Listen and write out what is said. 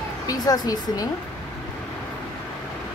Pizza seasoning.